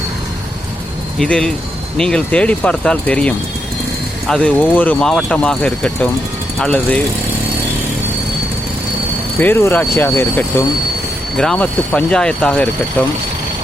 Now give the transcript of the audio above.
இதில் நீங்கள் தேடி பார்த்தால் தெரியும், அது ஒவ்வொரு மாவட்டமாக இருக்கட்டும் அல்லது பேரூராட்சியாக இருக்கட்டும், கிராமத்து பஞ்சாயத்தாக இருக்கட்டும்.